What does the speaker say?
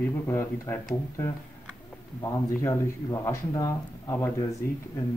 Rehburg oder die drei Punkte waren sicherlich überraschender, aber der Sieg in